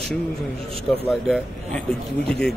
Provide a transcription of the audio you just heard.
Shoes and stuff like that. We could get.